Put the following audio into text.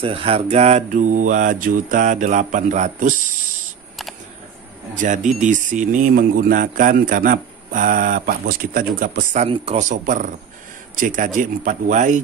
Seharga 2.800.000. Jadi di sini menggunakan, karena Pak Bos kita juga pesan crossover CKJ 4Y.